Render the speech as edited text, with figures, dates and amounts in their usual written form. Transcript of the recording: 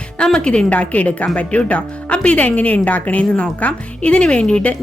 നമുക്കിത് ഉണ്ടാക്കിയെടുക്കാൻ പറ്റും കേട്ടോ. അപ്പോൾ ഇതെങ്ങനെ ഉണ്ടാക്കണേന്ന് നോക്കാം. ഇതിന് വേണ്ടിയിട്ട്